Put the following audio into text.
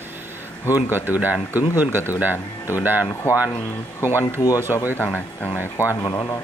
Hơn cả tử đàn, cứng hơn cả tử đàn. Tử đàn khoan không ăn thua so với thằng này. Thằng này khoan của nó.